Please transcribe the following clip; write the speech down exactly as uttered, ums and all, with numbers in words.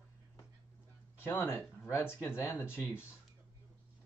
Killing it. Redskins and the Chiefs.